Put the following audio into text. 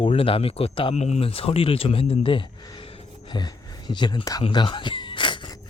원래 남의 거 따먹는 서리를 좀 했는데, 예, 이제는 당당하게.